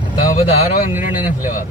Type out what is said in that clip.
તમે બધા હારવા નિર્ણય નથી લેવાતા.